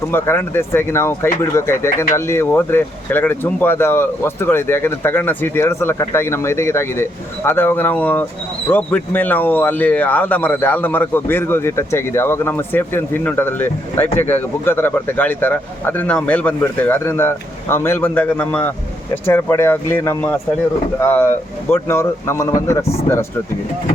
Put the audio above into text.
ತುಂಬ ಕರೆಂಟ್ ಜಾಸ್ತಿಯಾಗಿ ನಾವು ಕೈ ಬಿಡಬೇಕಾಯ್ತು. ಯಾಕೆಂದರೆ ಅಲ್ಲಿ ಹೋದರೆ ಕೆಳಗಡೆ ಚುಂಪಾದ ವಸ್ತುಗಳಿದೆ. ಯಾಕೆಂದರೆ ತಗಡಿನ ಸೀಟ್ ಎರಡು ಸಲ ಕಟ್ಟಾಗಿ ನಮ್ಮ ಎದೆಗೆ ತಾಗಿದೆ. ಆದಾಗ ನಾವು ರೋಪ್ ಬಿಟ್ಟ ಮೇಲೆ ನಾವು ಅಲ್ಲಿ ಆಲದ ಮರ ಇದೆ, ಆಲದ ಮರಕ್ಕೆ ಬೇರಿಗೆ ಹೋಗಿ ಟಚ್ ಆಗಿದೆ. ಆವಾಗ ನಮ್ಮ ಸೇಫ್ಟಿ ಅಂತ ಫಿನ್ ಉಂಟು, ಅದರಲ್ಲಿ ಲೈಫ್ ಜಾಕೆಟ್ ಬುಗ್ಗ ಥರ ಬರುತ್ತೆ, ಗಾಳಿ ಥರ. ಅದರಿಂದ ನಾವು ಮೇಲೆ ಬಂದುಬಿಡ್ತೇವೆ. ಅದರಿಂದ ನಾವು ಮೇಲೆ ಬಂದಾಗ ನಮ್ಮ SDRF ಪಡೆ ಆಗಲಿ, ನಮ್ಮ ಸ್ಥಳೀಯರು, ಬೋಟ್ನವರು ನಮ್ಮನ್ನು ಬಂದು ರಕ್ಷಿಸ್ತಾರೆ ಅಷ್ಟೊತ್ತಿಗೆ.